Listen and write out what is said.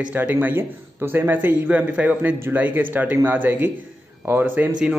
Starting में आई है, तो सेम ऐसे ईवो MP5 अपने जुलाई के स्टार्टिंग में आ जाएगी। और सेम सीन।